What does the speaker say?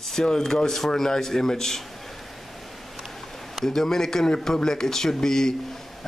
Still, it goes for a nice image. The Dominican Republic, it should be.